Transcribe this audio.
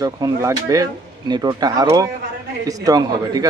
যখন লাগবে নেটওয়ার্কটা আরও স্ট্রং হবে, ঠিক আছে।